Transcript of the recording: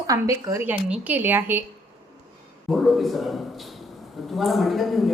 आंबेकर यांनी केले आहे. बोललो की सरांना. तुम्हाला म्हटलं नाही.